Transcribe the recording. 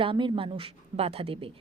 গ্রামের মানুষ বাধা দেবে।